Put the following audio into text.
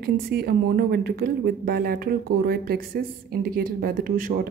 You can see a monoventricle with bilateral choroid plexus indicated by the two short